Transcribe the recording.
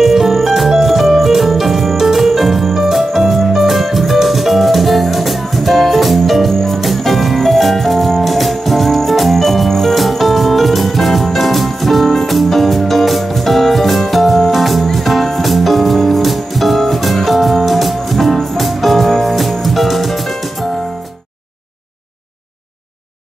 (no speech)